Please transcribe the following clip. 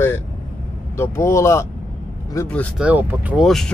Je do bola, vidjeli ste evo potrošnju.